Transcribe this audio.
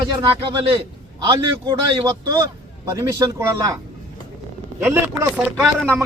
ನಾಕಾದಲ್ಲಿ ಅಲ್ಲಿ ಕೂಡ ಇವತ್ತು ಪರ್ಮಿಷನ್ ಕೊಡಲ್ಲ. ಎಲ್ಲಿ ಕೂಡ ಸರ್ಕಾರ ನಮಗೆ.